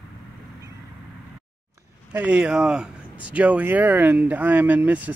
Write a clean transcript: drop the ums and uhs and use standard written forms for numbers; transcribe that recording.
Hey, it's Joe here, and I am in Mississippi.